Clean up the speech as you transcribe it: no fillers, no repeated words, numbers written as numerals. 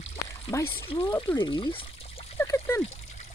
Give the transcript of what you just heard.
My strawberries, look at them.